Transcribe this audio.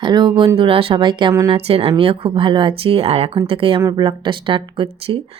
Hello বন্ধুরা, সবাই কেমন আছেন? আমিও খুব ভালো আছি। আর এখন থেকেই আমার ব্লগটা স্টার্ট করছি।